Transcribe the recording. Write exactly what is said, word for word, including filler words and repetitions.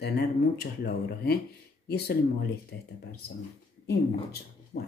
tener muchos logros, ¿eh? Y eso le molesta a esta persona. Y mucho. Bueno.